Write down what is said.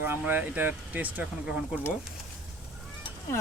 আমরা এটা টেস্ট এখন গ্রহণ করব।